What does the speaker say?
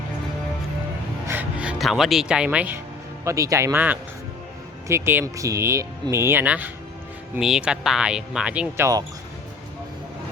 ถามว่าดีใจไหม ก็ดีใจมาก ที่เกมผีหมีอะนะ หมีกระต่ายหมาจิ้งจอก